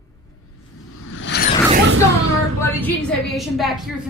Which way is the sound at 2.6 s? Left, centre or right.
Centre.